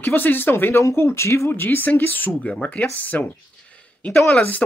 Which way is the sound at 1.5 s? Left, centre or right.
Left.